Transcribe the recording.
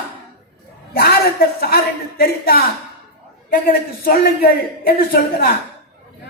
யார் அந்த சார் என்று தெரிந்தால் எங்களுக்கு சொல்லுங்கள் என்று சொல்கிறார்.